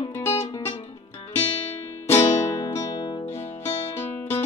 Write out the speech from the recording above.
(no speech)